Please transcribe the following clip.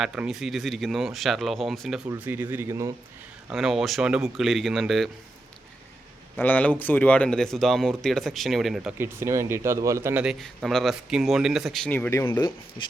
ആട്രമി series ഇരിക്കുന്നു, ഷെർലോ ഹോംസിന്റെ full series ഇരിക്കുന്നു, അങ്ങനെ ഓഷോന്റെ ബുക്കുകൾ ഇരിക്കുന്നുണ്ട്. നല്ല നല്ല ബുക്സ് ഒരുപാടുണ്ട്. ദേ സുധാമൂർത്തിയുടെ സെക്ഷൻ ഇവിടെ ഉണ്ട് കേട്ടോ, കിഡ്സിന് വേണ്ടിയിട്ട്. അതുപോലെ തന്നെ അതേ നമ്മുടെ റസ്കിൻ ബോണ്ടിന്റെ സെക്ഷൻ ഇവിടെയുണ്ട്.